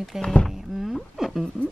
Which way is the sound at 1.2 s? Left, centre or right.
Centre.